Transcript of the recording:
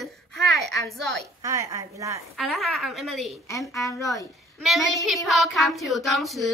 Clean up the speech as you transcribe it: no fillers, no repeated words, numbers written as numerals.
Hi, I'm Zoe. Hi, I'm Eli. Aloha, I'm Emily. And I'm Roy. Many people come to Dongchi.